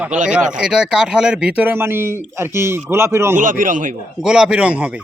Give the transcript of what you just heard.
এটা কাঁঠালের ভিতরে মানে আর কি গোলাপি রং হবে। গোলাপি রং হইব। গোলাপি রং হবে।